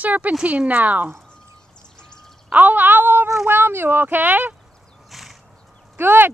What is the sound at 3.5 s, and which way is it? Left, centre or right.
Speech, right.